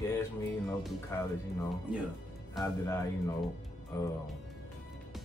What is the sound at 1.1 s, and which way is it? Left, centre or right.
Speech, centre.